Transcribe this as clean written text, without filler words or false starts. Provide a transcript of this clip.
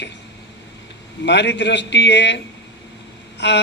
મારી દ્રષ્ટિએ આ.